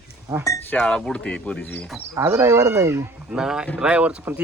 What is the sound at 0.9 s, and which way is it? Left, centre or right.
Speech, centre.